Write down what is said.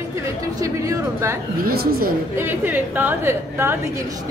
Evet, Türkçe biliyorum ben. Biliyorsunuz yani. Evet, daha da gelişti.